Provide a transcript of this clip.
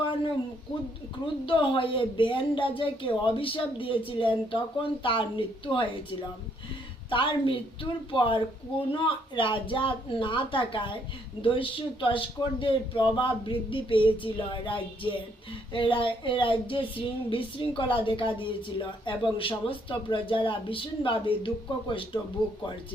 ক্রুদ্ধ হয়ে বেন রাজাকে অভিশাপ দিয়েছিলেন, তখন তার মৃত্যু হয়েছিল। তার মৃত্যুর পর কোনো রাজা না থাকায় দস্যু তস্করদের প্রভাব বৃদ্ধি পেয়েছিল। রাজ্যে বিশৃঙ্খলা দেখা দিয়েছিল এবং সমস্ত প্রজারা ভীষণভাবে দুঃখ কষ্ট ভোগ করছিল।